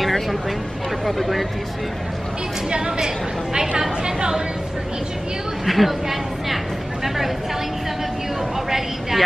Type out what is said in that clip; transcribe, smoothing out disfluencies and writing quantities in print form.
Or something. They're probably going to DC. Ladies and gentlemen, I have $10 for each of you to go get snacks. Remember, I was telling some of you already that.